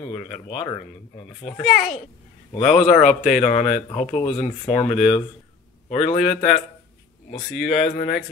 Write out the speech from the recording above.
We would have had water on the floor. Well, that was our update on it. Hope it was informative. We're going to leave it at that. We'll see you guys in the next